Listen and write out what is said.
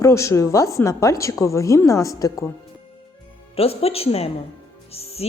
Запрошую вас на пальчикову гімнастику. Розпочнемо.